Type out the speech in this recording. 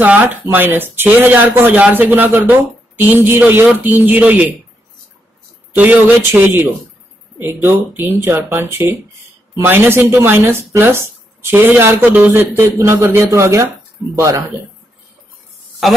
60 minus 6000 को 1000 से गुना कर दो, 3 जीरो ये और 3 जीरो ये, तो ये हो गए 6 0, 1 2 3 4 5 6, minus into minus plus 6000 को 2 से गुना कर दिया तो आ गया 12,000। अब।